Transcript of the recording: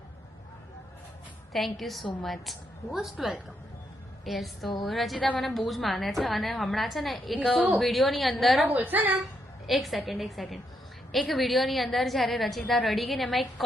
Thank you so much. Most welcome. Yes, તો રચિતા મને બહુ જ માને છે અને હમણાં છે ને એક વિડીયોની અંદર બોલશે ને. એક સેકન્ડ, એક સેકન્ડ. એક વિડીયોની અંદર જ્યારે રચિતા રડી ગઈ ને એમાં એક